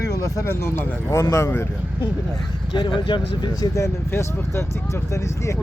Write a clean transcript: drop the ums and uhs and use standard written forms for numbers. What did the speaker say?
Yollasa ben de ondan veriyorum. Ondan veriyorum. Geri hocamızı Facebook'tan, Facebook'tan, TikTok'tan izleyelim.